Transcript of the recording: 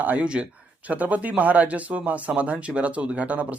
आयोजित छत्रपती महाराजस्व समाधान शिबिराचं उद्घाटन.